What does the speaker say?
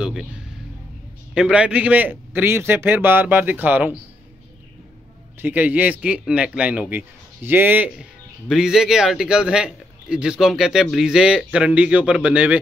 होगी। एम्ब्रॉयडरी में करीब से फिर बार बार दिखा रहा हूँ, ठीक है। ये इसकी नेकलाइन होगी। ये ब्रीज़े के आर्टिकल्स हैं जिसको हम कहते हैं ब्रीज़े करंडी के ऊपर बने हुए।